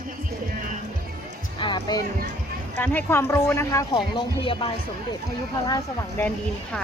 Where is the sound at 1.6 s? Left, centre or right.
Centre.